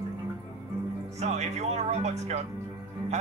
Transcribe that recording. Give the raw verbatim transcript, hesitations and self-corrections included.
So, if you want a Robux code,